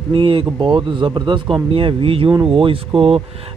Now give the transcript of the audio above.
एक बहुत ज़बरदस्त कंपनी है वीजून, वो इसको।